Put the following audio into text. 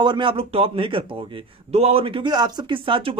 Our में आप लोग टॉप नहीं कर पाओगे, 2 आवर में, क्योंकि आप सबके साथ जो।